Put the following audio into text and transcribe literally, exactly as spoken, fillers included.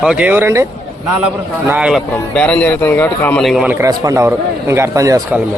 Okay, ఎవరండి? నాగలాపురం. బేరం జరుగుతుంది కాబట్టి కామన్, ఇంకా మనకి రెస్పాండ్ అవ్వరు, ఇంకా అర్థం చేసుకోవాలి మీరు.